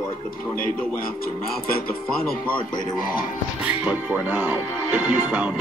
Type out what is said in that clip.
The tornado aftermath at the final part later on. But for now, if you found